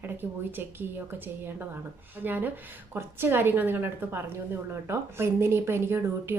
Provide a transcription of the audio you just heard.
ഇടയ്ക്ക് പോയി ചെക്ക് ചെയ്യുകയൊക്കെ ചെയ്യേണ്ടതാണ്. അപ്പോൾ ഞാൻ കുറച്ച് കാര്യങ്ങൾ നിങ്ങളുടെ അടുത്ത് പറഞ്ഞു എന്നേ ഉള്ളൂ കേട്ടോ. അപ്പോൾ ഇന്നിനിയിപ്പോൾ എനിക്ക് ഡ്യൂട്ടി.